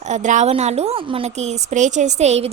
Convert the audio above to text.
ద్రావణాలు మనకి స్ప్రే చేస్తే ఏ విధంగా.